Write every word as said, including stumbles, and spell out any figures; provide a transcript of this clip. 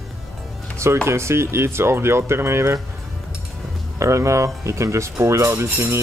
So you can see it's off the alternator right now. You can just pull it out if you need.